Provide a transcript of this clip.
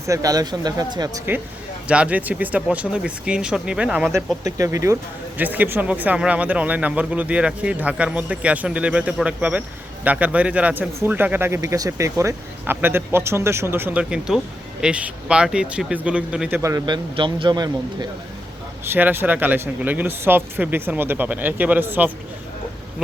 Collection দেখাচ্ছি আজকে। যার যে থ্রি পিসটা পছন্দ হবে স্ক্রিনশট নেবেন। আমাদের প্রত্যেকটা ভিডিওর ডিসক্রিপশন বক্সে আমরা আমাদের অনলাইন নাম্বারগুলো দিয়ে রাখি। ঢাকার মধ্যে ক্যাশ অন ডেলিভারিতে প্রোডাক্ট পাবেন। ঢাকার বাইরে যারা আছেন ফুল টাকাটাকে বিকাশে পে করে আপনাদের পছন্দের সুন্দর সুন্দর কিন্তু এই পার্টি থ্রি পিসগুলো কিন্তু নিতে পারবেন জমজমের মধ্যে। সেরা সেরা কালেকশনগুলো, এগুলো সফট ফেব্রিক্সের মধ্যে পাবেন, একেবারে সফট।